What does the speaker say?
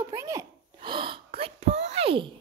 Bring it. Good boy.